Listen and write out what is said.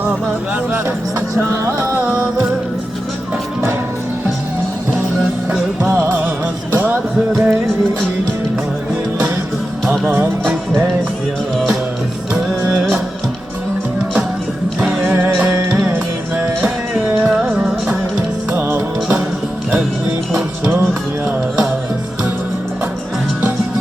Aman kurşun saçalı. Burası bas batı değil Halil'im, aman bir tek yarası. Ciğerime ateş saldı, kendi kurşun yarası.